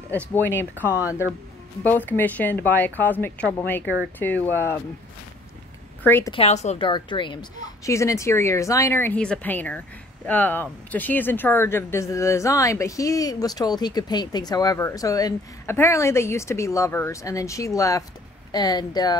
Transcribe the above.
This boy named Khan. They're both commissioned by a cosmic troublemaker to create the Castle of Dark Dreams. She's an interior designer and he's a painter. So she's in charge of the design, but he was told he could paint things however. So, and apparently they used to be lovers, and then she left, and